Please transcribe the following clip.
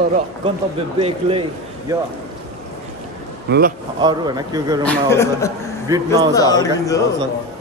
र गन्तव्य बेग्लै। ल अरू होइन के के रुममा आउँछ, बिटमा आउँछ हल्का।